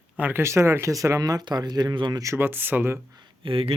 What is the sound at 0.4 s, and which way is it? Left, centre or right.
Speech, right.